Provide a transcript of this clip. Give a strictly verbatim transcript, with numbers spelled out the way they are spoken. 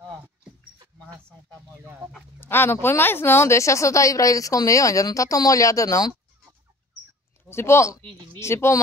Ó, uma ração tá molhada. Ah, não põe mais não. Deixa essa daí pra eles comer, ó. Ainda não tá tão molhada, não. Se pôr, um se pôr.